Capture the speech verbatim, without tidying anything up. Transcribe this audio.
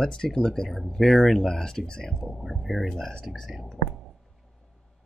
Let's take a look at our very last example, our very last example.